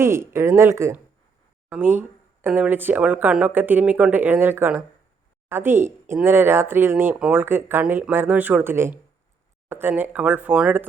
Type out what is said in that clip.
എഴുന്നേൽക്ക്. അമ്മീ എന്ന് വിളിച്ച് അവൾ കണ്ണൊക്കെ തിരുമ്മിക്കൊണ്ട് എഴുന്നേൽക്കുകയാണ്. അതി, ഇന്നലെ രാത്രിയിൽ നീ മോൾക്ക് കണ്ണിൽ മരുന്നൊഴിച്ചു കൊടുത്തില്ലേ? അപ്പം തന്നെ അവൾ ഫോണെടുത്ത്.